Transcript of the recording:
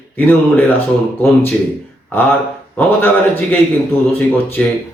তৃণমূলের আসন কমছে। আর মমতা ব্যানার্জিকেই কিন্তু দোষী করছে।